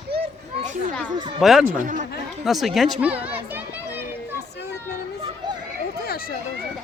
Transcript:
Bayan mı? Nasıl, genç mi? Esra öğretmenimiz orta yaşlarda hocam.